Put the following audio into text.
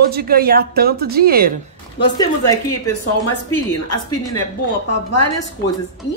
De ganhar tanto dinheiro. Nós temos aqui, pessoal, uma aspirina. A aspirina é boa para várias coisas.